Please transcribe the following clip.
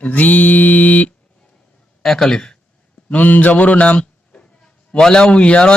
জি, এক আলিফ, নুন জবর নাম। ওয়ালাউ ইয়ারা।